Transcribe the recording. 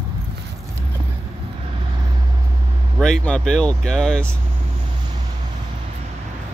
Rate my build, guys.